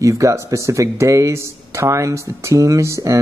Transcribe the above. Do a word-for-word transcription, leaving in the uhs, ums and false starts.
You've got specific days, times, the teams, and